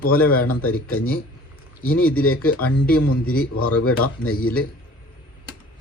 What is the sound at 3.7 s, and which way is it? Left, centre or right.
Speech, left.